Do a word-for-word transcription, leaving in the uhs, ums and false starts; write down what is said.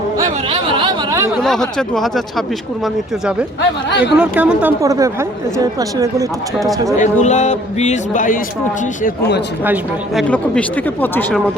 এগুলো হচ্ছে দু হাজার ছাব্বিশ কুরবানিতে যাবে। এগুলোর কেমন দাম পড়বে ভাই? এই যে এই পাশের এগুলো একটু ছোট সাইজের। এগুলা বিশ, বাইশ, পঁচিশ এরকম আছে। আসবে এক লক্ষ বিশ থেকে পঁচিশের মধ্যে।